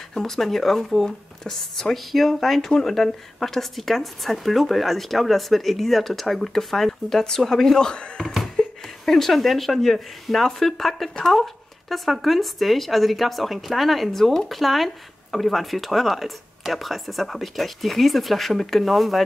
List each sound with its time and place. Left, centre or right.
0.1 s speech: centre
8.2 s a sound: centre
8.5 s speech: centre